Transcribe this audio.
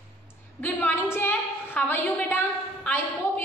Good morning, Jay. How are you, beta? I hope.